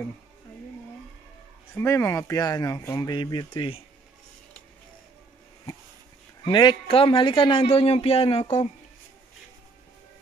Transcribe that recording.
Ayun oh. Saan ba yung mga piano? Pang baby to eh. Nick, come. Halika na. Andun yung piano. Come.